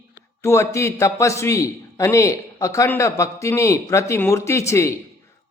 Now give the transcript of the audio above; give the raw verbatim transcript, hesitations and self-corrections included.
તું અતિ તપસ્વી અને અખંડ ભક્તિની પ્રતિમૂર્તિ છે.